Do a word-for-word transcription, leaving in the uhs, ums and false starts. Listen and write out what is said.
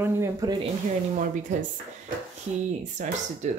Don't even put it in here anymore because he starts to do